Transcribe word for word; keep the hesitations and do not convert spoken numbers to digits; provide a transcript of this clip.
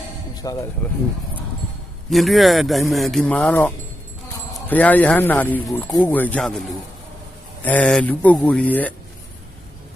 ဦးချလိုက်တာပဲ မြင်တွေ့ရတဲ့အတိုင်းပဲဒီမှာတော့ဘုရားရဟန္တာတွေကိုကိုးကွယ်ကြသလိုအဲလူပုဂ္ဂိုလ်တွေရဲ့။